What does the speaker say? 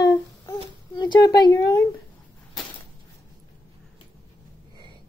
Do it by your arm.